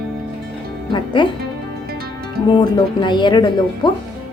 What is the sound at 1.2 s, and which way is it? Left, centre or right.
Speech, centre.